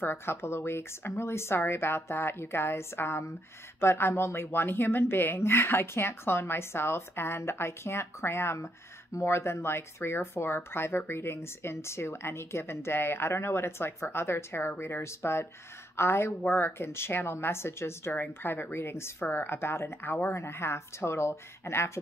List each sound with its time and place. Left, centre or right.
0.0 s speech: left